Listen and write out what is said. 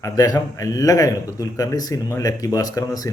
അദ്ദേഹം എല്ലാ കാര്യങ്ങളും, ഇപ്പോൾ ദുൽഖറിന്റെ സിനിമ ലക്കി ഭാസ്കർ എന്ന സിനിമ.